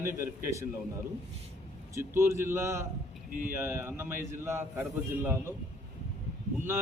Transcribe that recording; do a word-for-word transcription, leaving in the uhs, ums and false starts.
వెరిఫికేషన్లో ఉన్నారు. చిత్తూరు జిల్లా, ఈ అన్నమయ్య జిల్లా, కడప జిల్లాలో ఉన్న.